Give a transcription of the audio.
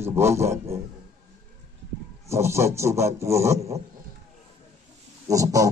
बोल जाते हैं। सबसे अच्छी बात यह है इस पर।